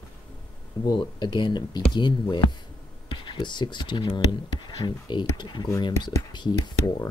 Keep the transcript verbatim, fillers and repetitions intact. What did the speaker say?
We'll again begin with the sixty-nine point eight grams of P four.